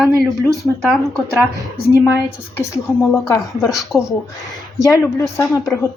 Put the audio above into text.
Я не люблю сметану, котра знімається з кислого молока, вершкову. Я люблю саме приготувати.